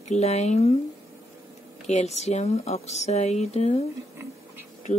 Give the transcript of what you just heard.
Lime, calcium oxide.